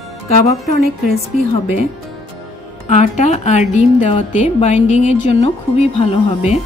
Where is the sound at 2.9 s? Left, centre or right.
Left.